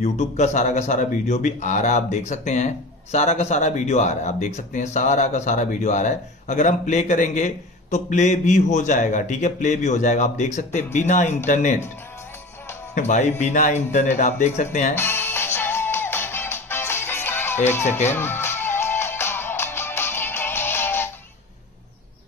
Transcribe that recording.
YouTube का सारा का सारा वीडियो भी आ रहा है, आप देख सकते हैं, सारा का सारा वीडियो आ रहा है, आप देख सकते हैं सारा का सारा वीडियो आ रहा है। अगर हम प्ले करेंगे तो प्ले भी हो जाएगा, ठीक है, प्ले भी हो जाएगा। आप देख सकते हैं बिना इंटरनेट, भाई बिना इंटरनेट आप देख सकते हैं। एक सेकेंड।